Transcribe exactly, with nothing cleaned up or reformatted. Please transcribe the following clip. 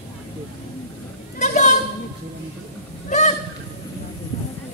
Tegak. Gerak.